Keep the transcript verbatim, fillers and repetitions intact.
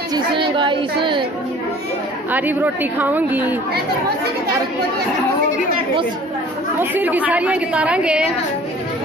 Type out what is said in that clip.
चीजें गाइस आरी रोटी खाऊंगी। वो सिर की सारियां की तारांगे।